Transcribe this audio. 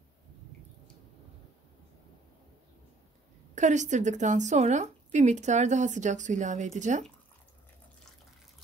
Karıştırdıktan sonra bir miktar daha sıcak su ilave edeceğim.